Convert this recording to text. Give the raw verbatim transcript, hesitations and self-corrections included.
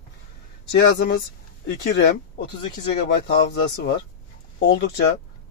Cihazımız iki RAM, otuz iki gigabayt hafızası var. Oldukça